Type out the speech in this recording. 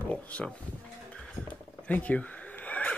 So, thank you.